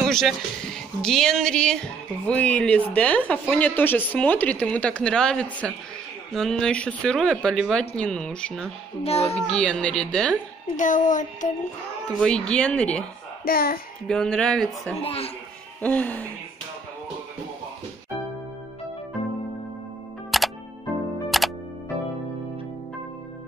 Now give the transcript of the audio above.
Уже Генри вылез, да? Афоня тоже смотрит, ему так нравится. Но оно еще сырое, поливать не нужно. Да. Вот Генри, да? Да, вот он. Твой Генри? Да. Тебе он нравится? Да.